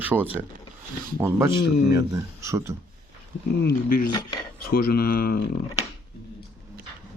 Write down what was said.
Що це? Вон, бачите, тут медне. Що це? Більш схоже на.